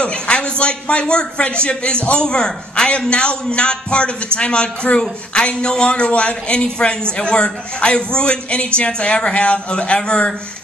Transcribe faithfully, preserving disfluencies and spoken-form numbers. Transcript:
I was like, my work friendship is over. I am now not part of the Time Out crew. I no longer will have any friends at work. I have ruined any chance I ever have of ever.